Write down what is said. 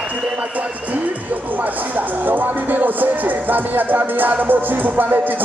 Bem mais forte que Lyoto Machida. Não há vida inocente na minha caminhada, motivo pra noite.